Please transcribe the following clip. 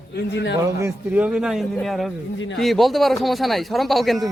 বড় মিস্ত্রি হবি না ইঞ্জিনিয়ার হবি? কি বলতে পারো, সমস্যা নাই, শরম পাও কেন তুমি?